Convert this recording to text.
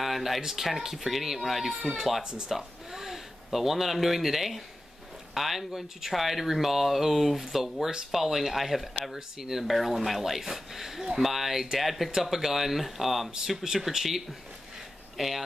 And I just kind of keep forgetting it when I do food plots and stuff. The one that I'm doing today, I'm going to try to remove the worst fouling I have ever seen in a barrel in my life. My dad picked up a gun, super, super cheap, and